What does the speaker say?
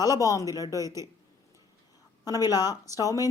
చాలా బాగుంది లడ్డు అయితే. మనం ఇలా స్టవ్ మీద.